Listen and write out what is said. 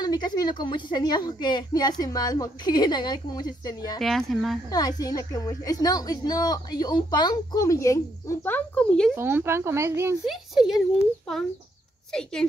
En mi casa vino con mucha tenía porque me hace mal, porque como mucha tenía. Te hace mal. Ay, sí, no que mucho. Es no, yo un pan como bien, un pan como bien. ¿Con un pan comes bien? Sí, sí, un pan. Sí, bien.